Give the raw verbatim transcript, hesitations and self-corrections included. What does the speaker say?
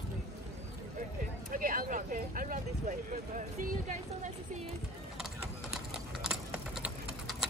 Okay. Okay, I'll run. Okay. I'll run this way. See you guys. So nice to see you.